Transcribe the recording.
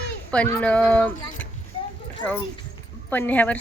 पण ह्या वर्षी.